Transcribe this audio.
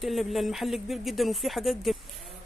الا بالله. المحل كبير جدا وفيه حاجات جميلة.